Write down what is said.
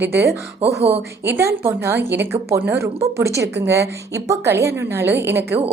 ஓஹோ இதான் பொண்ணா, எனக்கு பொண்ணு ரொம்ப பிடிச்சிருக்குங்க, இப்போ கல்யாணம்னாலும் எனக்கு.